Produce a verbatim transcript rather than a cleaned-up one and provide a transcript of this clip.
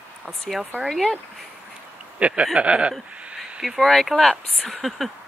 I'll see how far I get before I collapse.